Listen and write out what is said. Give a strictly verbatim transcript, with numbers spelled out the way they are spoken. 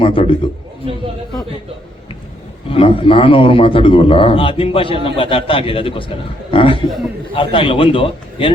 ಮಾತಾಡಿದ್ದು. ನಾ- ನಾನು ಅವರು ಮಾತಾಡಿದ್ವಲ್ಲ. ಅದ್ ನಿಮ್ ಭಾಷೆ ನಮ್ಗೆ ಅದು ಅರ್ಥ ಆಗ್ಲಿಲ್ಲ, ಅದಕ್ಕೋಸ್ಕರ. ಆ? ಅರ್ಥ ಆಗ್ಲಿಲ್ಲ ಒಂದು. ಎರಡು.